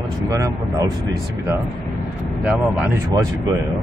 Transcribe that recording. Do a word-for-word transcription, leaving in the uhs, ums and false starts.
중간에 한번 나올 수도 있습니다. 근데 아마 많이 좋아질 거예요.